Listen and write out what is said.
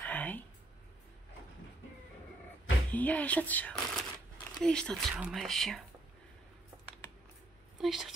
Hey. Ja, is dat zo? Is dat zo, meisje? Is dat